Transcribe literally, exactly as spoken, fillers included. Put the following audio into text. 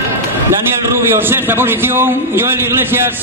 Daniel Rubio, sexta posición. Joel Iglesias.